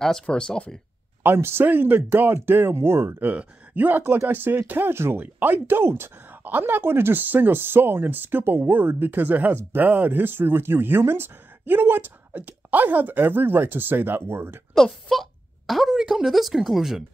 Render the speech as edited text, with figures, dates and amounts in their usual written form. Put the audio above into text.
ask for a selfie. I'm saying the goddamn word. You act like I say it casually. I don't. I'm not going to just sing a song and skip a word because it has bad history with you humans. You know what? I have every right to say that word. The fuck? How did we come to this conclusion?